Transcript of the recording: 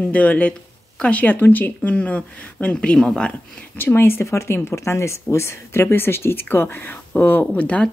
Ca și atunci în primăvară. Ce mai este foarte important de spus, trebuie să știți că odată